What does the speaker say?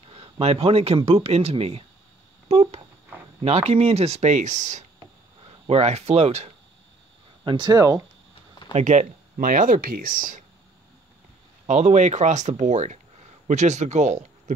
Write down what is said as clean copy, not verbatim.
My opponent can boop into me. Boop. Knocking me into space, where I float until I get my other piece all the way across the board, which is the goal.